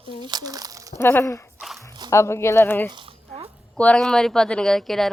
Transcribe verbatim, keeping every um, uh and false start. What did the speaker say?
அப்போ கீழே இறங்கு. குரங்கு மாதிரி பார்த்துனுங்க, கீழே.